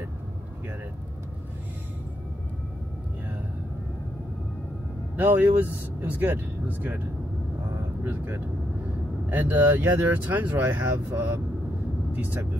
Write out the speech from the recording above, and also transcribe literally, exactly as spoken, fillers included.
You get it. Yeah. No, it was it was good. It was good. Uh, really good. And uh, yeah, there are times where I have um, these type of